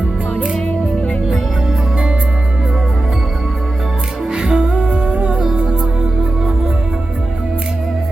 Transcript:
อ๋อนี่ไงเพลงนี้ไง